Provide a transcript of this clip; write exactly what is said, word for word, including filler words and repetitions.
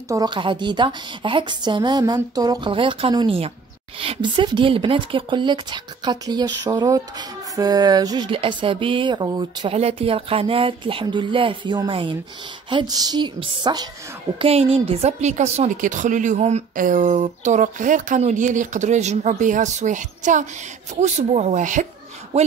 طرق عديدة عكس تماما الطرق الغير قانونية. بزاف ديال البنات كيقول لك تحققت لي الشروط في جوج الأسابيع وتفعلت لي القناة الحمد لله في يومين. هاد الشيء بصح، وكاينين des applications اللي كيدخلوا ليهم آه، بطرق غير قانونية اللي يقدروا يجمعوا بها السوايع حتى في أسبوع واحد.